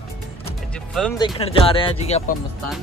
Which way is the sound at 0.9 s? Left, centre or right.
Centre.